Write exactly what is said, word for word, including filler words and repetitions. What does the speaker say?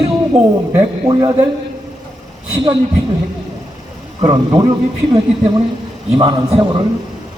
채우고 메꿔야 될 시간이 필요했고 그런 노력이 필요했기 때문에 이만한 세월을.